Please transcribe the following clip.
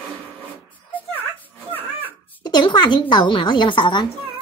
Cái tiếng khoan trên đầu mà có gì đâu mà sợ con.